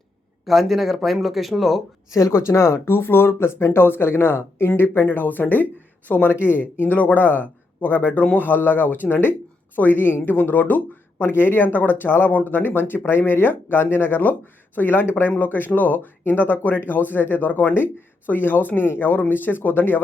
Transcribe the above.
Gandhinagar prime లొకేషన్లో సేల్కి వచ్చిన 2 floor plus pent house కలిగిన ఇండిపెండెంట్ హౌస్ అండి. సో మనకి ఇందులో కూడా ఒక బెడ్రూము, హాల్ లాగా వచ్చిందండి. సో ఇది ఇంటి ముందు రోడ్డు. మనకి ఏరియా అంతా కూడా చాలా బాగుంటుందండి. మంచి ప్రైమ్ ఏరియా గాంధీనగర్లో. సో ఇలాంటి ప్రైమ్ లొకేషన్లో ఇంత తక్కువ రేటుకి హౌసెస్ అయితే దొరకవండి. సో ఈ హౌస్ని ఎవరు మిస్ చేసుకోవద్దండి.